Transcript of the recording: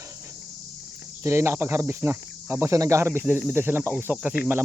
Sila ay nakapag-harvest na. Habang sila nag-harvest, may dala silang pausok kasi malamig.